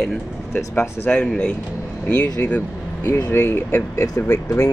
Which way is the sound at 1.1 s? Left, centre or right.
Centre.